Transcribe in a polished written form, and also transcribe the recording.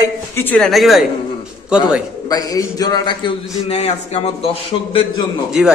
কিছুই নাই নাকি ভাই? কত ভাই? ভাই এই জোড়াটা কেউ যদি নেয় আজকে আমার দর্শকদের জন্য, জি ভাই।